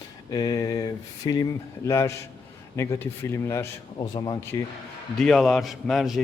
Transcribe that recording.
Filmler, negatif filmler, o zamanki diyalar, mercek.